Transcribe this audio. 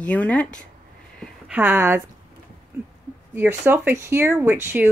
Unit has your sofa here, which you